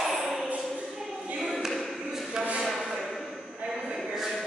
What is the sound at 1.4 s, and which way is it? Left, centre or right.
Choir, centre.